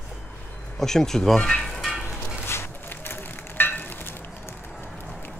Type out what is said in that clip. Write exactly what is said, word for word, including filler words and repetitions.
osiem trzy dwa.